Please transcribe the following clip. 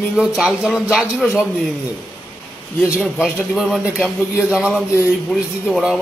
নিল, চাল চালান যা ছিল সব নিয়ে নিয়ে গিয়ে সেখানে ফরেস্ট ডিপার্টমেন্টের ক্যাম্পে গিয়ে জানালাম যে এই পরিস্থিতি, ওরা।